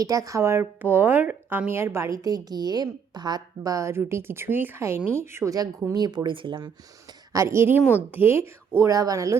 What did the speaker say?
এটা খাওয়ার পর আমি আর বাড়িতে গিয়ে ভাত বা রুটি কিছুই খাইনি, সোজা ঘুমিয়ে পড়েছিলাম। আর এরই মধ্যে ওরা বানালো।